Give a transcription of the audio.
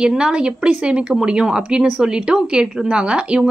என்னால் எப்படி சேமிக்க முடியும் அப்படின்னு சொல்லிட்டும் கேட்டிருந்தாங்க. இவங்க.